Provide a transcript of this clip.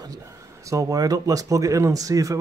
It's all wired up. Let's plug it in and see if it